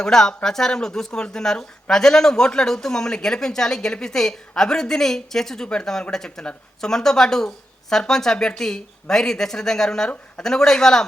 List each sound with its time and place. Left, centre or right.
0.0 s speech: centre